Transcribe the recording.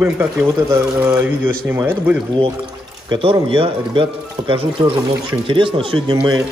Как я вот это видео снимаю, это будет влог, в котором я, ребят, покажу тоже много чего интересного. Сегодня мы